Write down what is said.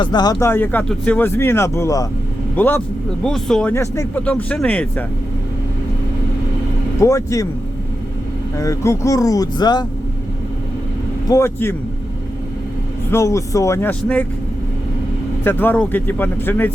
Нагадаю, яка тут сівозміна була. Був соняшник, потім пшениця. Потім кукурудза, потім знову соняшник. Це 2 роки, типу, пшениця.